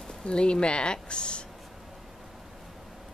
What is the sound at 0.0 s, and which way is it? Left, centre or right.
Speech, left.